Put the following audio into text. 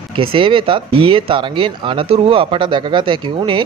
කෙසේ වෙතත් ඊයේ තරගයෙන් අනතුරුව අපට දැකගත හැකි වුණේ.